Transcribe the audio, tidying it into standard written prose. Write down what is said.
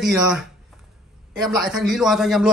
Thì em lại thanh lý loa cho anh em luôn.